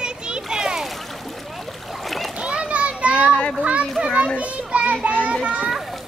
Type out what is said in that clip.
And I believe you promised deep endage.